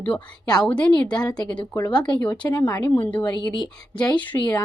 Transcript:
ಯಾವುದೇ ನಿರ್ಧಾರ ತೆಗೆದುಕೊಳ್ಳುವಾಗ ಯೋಚನೆ ಮಾಡಿ ಮುಂದುವರಿಯಿರಿ. ಜೈ ಶ್ರೀರಾಮ್.